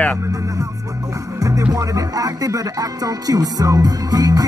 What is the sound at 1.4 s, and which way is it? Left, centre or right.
Music, right.